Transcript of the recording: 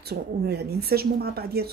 يعني ينسجموا مع بعضياتهم.